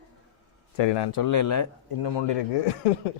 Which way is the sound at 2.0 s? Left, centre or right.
Left.